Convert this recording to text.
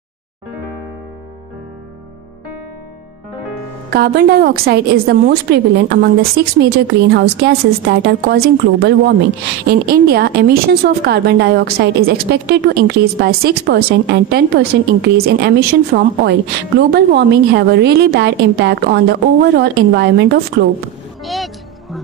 Carbon dioxide is the most prevalent among the six major greenhouse gases that are causing global warming. In India, emissions of carbon dioxide is expected to increase by 6% and 10% increase in emission from oil. Global warming have a really bad impact on the overall environment of globe. 8.